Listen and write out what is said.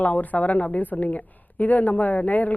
ஒரு சவரன் அப்படின்னு சொன்னீங்க. இது நம்ம நேயர்களுக்கு.